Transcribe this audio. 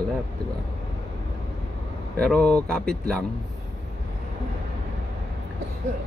Left, di ba? Pero kapit lang.